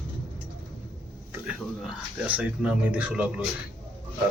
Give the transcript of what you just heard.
तर हे बघा, त्या साईडनं आम्ही दिसू लागलोय.